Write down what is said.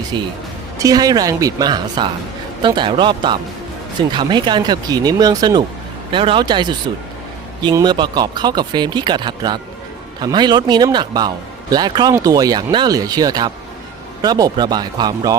ซีที่ให้แรงบิดมหาศาลตั้งแต่รอบต่ำ ซึ่งทำให้การขับขี่ในเมืองสนุกและเร้าใจสุดๆ ยิ่งเมื่อประกอบเข้ากับเฟรมที่กระทัดรัด ทำให้รถมีน้ำหนักเบา และคล่องตัวอย่างน่าเหลือเชื่อครับ ระบบระบายความร้อน